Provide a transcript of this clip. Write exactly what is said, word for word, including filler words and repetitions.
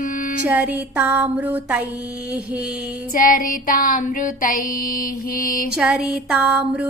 चरितामृतैः। चरितामृतैः। चरितामृ।